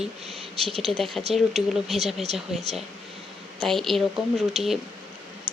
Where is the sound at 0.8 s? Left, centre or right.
Centre.